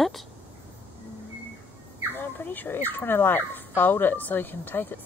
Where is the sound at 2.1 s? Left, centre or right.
Left.